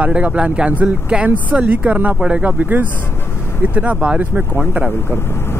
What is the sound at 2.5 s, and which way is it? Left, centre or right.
Speech, right.